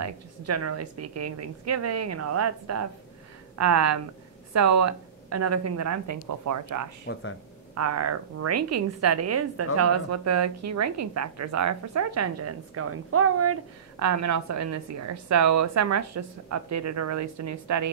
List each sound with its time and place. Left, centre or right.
0.0 s a woman's voice: right
7.1 s speech: left
7.7 s a woman's voice: right
13.9 s a woman's voice: right